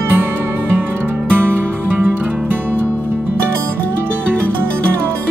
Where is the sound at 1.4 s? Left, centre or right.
Right.